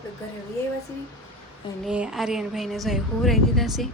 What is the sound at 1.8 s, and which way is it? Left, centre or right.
Speech, centre.